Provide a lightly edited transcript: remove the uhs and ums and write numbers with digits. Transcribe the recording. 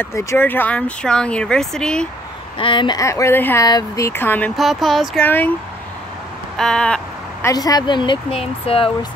At the Georgia Armstrong University. I'm at where they have the common pawpaws growing. I just have them nicknamed, so we're